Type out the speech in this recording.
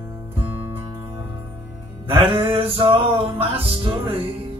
That is all my story.